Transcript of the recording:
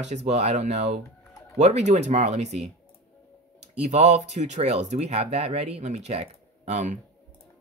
As well. I don't know. What are we doing tomorrow? Let me see. Evolve 2 trails. Do we have that ready? Let me check.